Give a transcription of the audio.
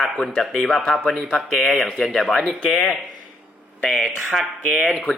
คุณจะตีว่าพระพวกนี้พระแกอย่างเซียนใหญ่บอกอันนี้แก แต่ถ้าแกคุณ